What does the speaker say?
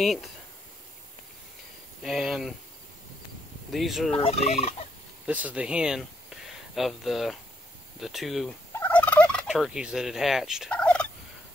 And these are this is the hen of the two turkeys that had hatched.